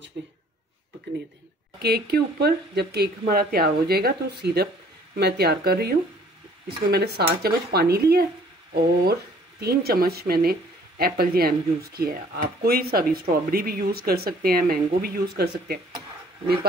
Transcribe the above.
पे पकने देना। केक के ऊपर जब केक हमारा तैयार हो जाएगा तो सिरप मैं तैयार कर रही हूँ। इसमें मैंने 7 चम्मच पानी लिया है और 3 चम्मच मैंने Apple jam use किया है। आप कोई सा भी स्ट्रॉबेरी भी यूज़ कर सकते हैं, मैंगो भी यूज़ कर सकते हैं। मेरे पास।